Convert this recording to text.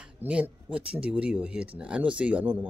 Men, wetin dey worry your head now? I know say you are not normal.